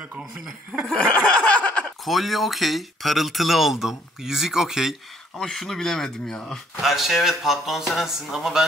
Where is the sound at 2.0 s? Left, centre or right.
Centre.